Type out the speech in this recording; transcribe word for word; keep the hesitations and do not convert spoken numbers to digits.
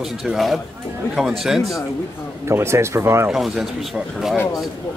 Wasn't too hard. Common sense. Common sense prevails. Common sense prevails.